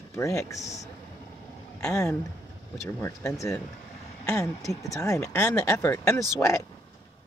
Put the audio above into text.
Bricks, and which are more expensive, and take the time and the effort and the sweat.